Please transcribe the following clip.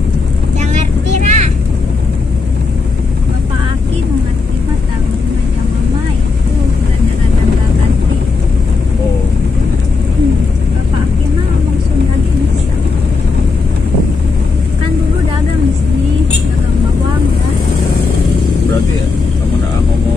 Yang ngerti lah. Bapak Aki mengerti mah tahu mah Jawa mah itu rada-rada nggak ngerti. Oh. Bapak Aki mah ngomong Sunda ge bisa. Kan dulu dagang di sini, dagang bawang ya. Berarti kamu ngomong.